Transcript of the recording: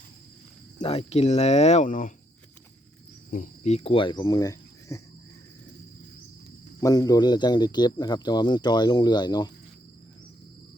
ได้กินแล้วเนาะ นี่ปลีกล้วยผมมึงเนี่ย มันโดนแล้วจั่งได้เก็บนะครับ จั่งว่ามันจ่อยลงเรื่อยเนาะ